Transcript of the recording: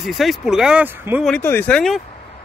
16 pulgadas, muy bonito diseño.